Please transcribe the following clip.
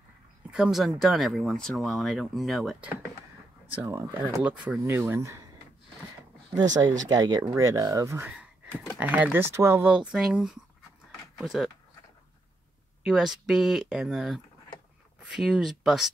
It comes undone every once in a while and I don't know it. So I've got to look for a new one. This I just got to get rid of. I had this 12-volt thing with a USB and the fuse busted.